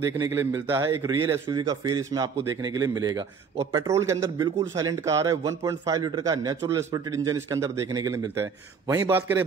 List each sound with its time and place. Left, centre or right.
0.2 s a man's voice: centre